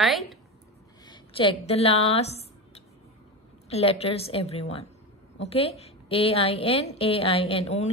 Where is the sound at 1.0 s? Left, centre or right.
Centre.